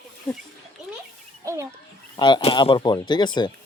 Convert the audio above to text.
আবার পরে, ঠিক আছে?